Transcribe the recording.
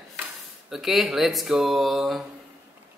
Oke, let's go.